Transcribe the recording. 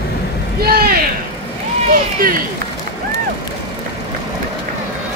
Yeah! Tutti!